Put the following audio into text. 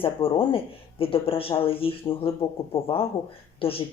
Заборони відображали їхню глибоку повагу до життя.